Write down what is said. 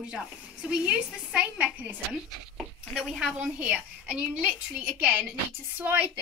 Up. So we use the same mechanism that we have on here, and you literally again need to slide